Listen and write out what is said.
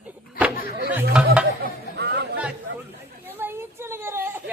என்ன இச்சுனுக்கிற.